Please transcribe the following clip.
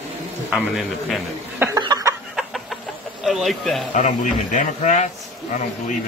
I'm an independent. I like that. I don't believe in Democrats. I don't believe